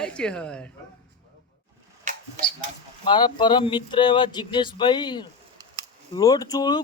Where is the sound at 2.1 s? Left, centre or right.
Centre.